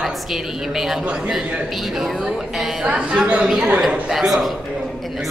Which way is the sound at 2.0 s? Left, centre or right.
Centre.